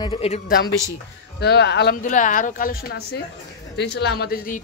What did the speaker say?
এটার দাম বেশি। তো আলহামদুলিল্লাহ আরও কালেকশন আছে। তো ইনশাল্লাহ আমাদের যদি।